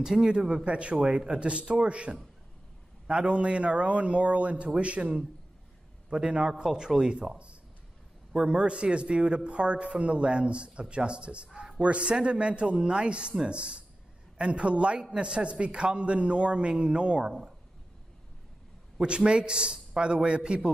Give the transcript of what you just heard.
Continue to perpetuate a distortion, not only in our own moral intuition, but in our cultural ethos, where mercy is viewed apart from the lens of justice, where sentimental niceness and politeness has become the norming norm, which makes, by the way, a people